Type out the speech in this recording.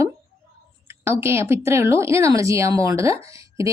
Okay, അപ്പോൾ ഇത്രയേ ഉള്ളൂ. ഇനി നമ്മൾ ചെയ്യാൻ പോകേണ്ടത് ഇതേ.